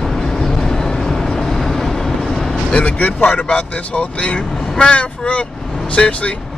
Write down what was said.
And the good part about this whole thing, man, for real, seriously,